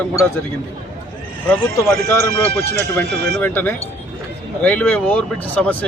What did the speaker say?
కూడా జరిగింది. ప్రభుత్వం అధికారంలోకి వచ్చినటువంటి వెంటనే railway over bridge సమస్య.